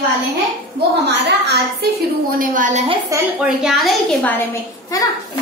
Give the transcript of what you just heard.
वाले हैं वो हमारा आज से शुरू होने वाला है सेल ऑर्गेनेल के बारे में, है ना।